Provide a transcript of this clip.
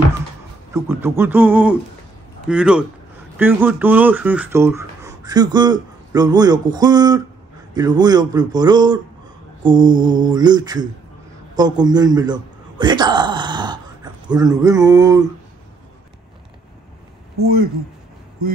Mirad, tengo todas estas, así que las voy a coger y las voy a preparar con leche para comérmela. Ahora nos vemos. Bueno.